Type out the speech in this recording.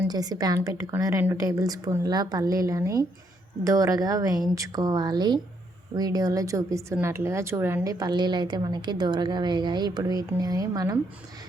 చేసి ప్యాన్ పెట్టుకొని 2 టేబుల్ స్పూన్ల పల్లీలని దోరగా వేయించుకోవాలి. వీడియోలో చూపిస్తున్నట్లుగా చూడండి, పల్లీలు అయితే మనకి దోరగా వేగాయి. ఇప్పుడు వీటిని మనం